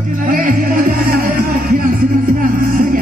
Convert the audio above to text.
Oke, silakan yang senang-senang saja.